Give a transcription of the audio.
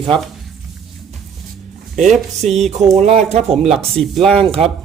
ครับ FC โคราชครับผมหลัก10ล่างครับ